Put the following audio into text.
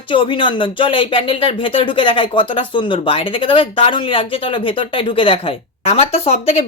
হচ্ছে অভিনন্দন। চলো এই প্যান্ডেলটার ভেতরে ঢুকে দেখাই কতটা সুন্দর। বাইরে থেকে তবে দারুণ লাগছে, চলো ভেতরটায় ঢুকে দেখাই। আমার তো সব থেকে।